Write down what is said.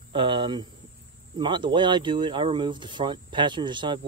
The way I do it, I remove the front passenger side